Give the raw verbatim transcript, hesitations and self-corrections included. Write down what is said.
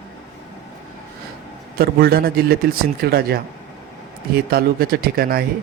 तर बुलढाणा जिल्ह्यातील सिंदखेड राजा हे तालुक्याचं ठिकाण आहे.